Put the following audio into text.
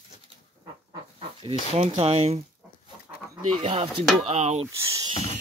It is fun time. They have to go out.